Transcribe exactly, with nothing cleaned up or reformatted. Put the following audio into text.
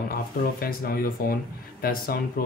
After offense, now your phone does sound.